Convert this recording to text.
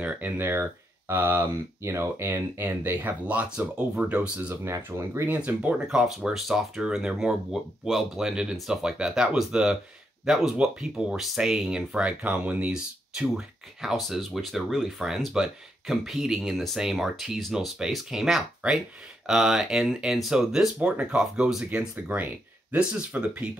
In their you know, and they have lots of overdoses of natural ingredients, and Bortnikoff's were softer and they're more well blended and stuff like that. That was what people were saying in FragCon when these two houses, which they're really friends, but competing in the same artisanal space, came out, right? And so this Bortnikoff goes against the grain. This is for the people.